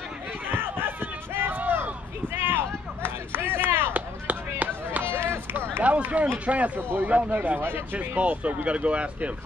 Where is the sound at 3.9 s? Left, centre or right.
Right.